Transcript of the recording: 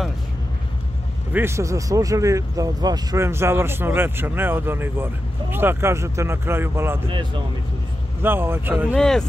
Vi ste zaslužili da od vas čujem završnu reč, a ne od onih gore. Šta kažete na kraju balade? Ne znamo mi tu ništa. Da, ovaj čovjek. Ne.